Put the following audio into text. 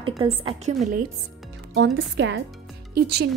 Particles accumulates on the scalp, itching.